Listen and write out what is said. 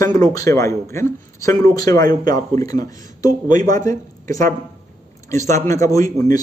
संघ लोक सेवा आयोग है ना, संघ लोक सेवा आयोग पे आपको लिखना। तो वही बात है कि साहब स्थापना कब हुई?